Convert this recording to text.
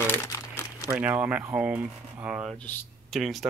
But right now I'm at home, just getting stuff.